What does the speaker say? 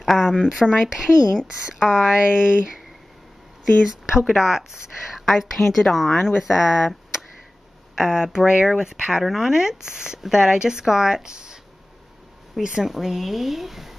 For my paint, these polka dots I've painted on with a brayer with a pattern on it that I just got recently.